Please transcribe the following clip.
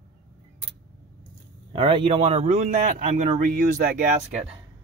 All right, you don't want to ruin that. I'm going to reuse that gasket.